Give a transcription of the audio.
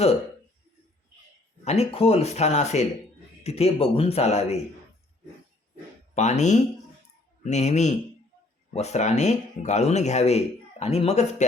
आणि खोल स्थान असेल तिथे बघून चालावे. पाणी नेहमी वस्त्राने गाळून घ्यावे आणि मगच प्यावे.